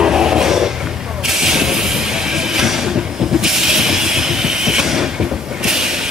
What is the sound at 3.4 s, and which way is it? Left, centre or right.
Train, centre.